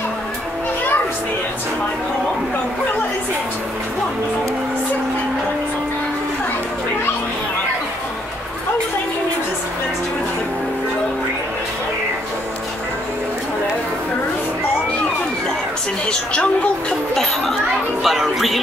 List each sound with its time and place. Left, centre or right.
16.1 s a woman's voice: centre
17.1 s speech: centre